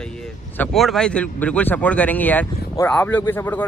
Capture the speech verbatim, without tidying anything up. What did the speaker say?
Support भाई बिल्कुल support करेंगे यार, और आप लोग भी सपोर्ट करो।